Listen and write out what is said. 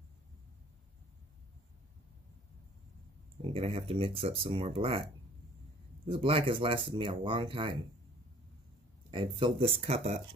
I'm going to have to mix up some more black. This black has lasted me a long time. I had filled this cup up.